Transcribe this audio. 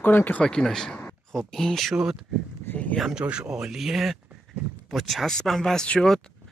کنم که خاکی نشه. خب این شد، خیلی هم جاش عالیه، با چسبم وصل شد.